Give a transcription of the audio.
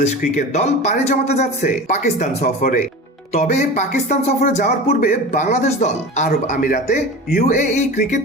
Cricket দল পাড়ি জমাতে যাচ্ছে পাকিস্তান সফরে। তবে পাকিস্তান সফরে যাওয়ার পূর্বে বাংলাদেশ দল আরব আমিরাতে ইউএই ক্রিকেট।